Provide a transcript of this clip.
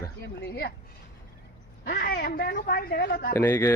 એને એ કે.